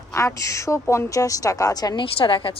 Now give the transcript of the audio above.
850 টাকা। আচ্ছা, নেক্সটটা দেখাচ্ছি।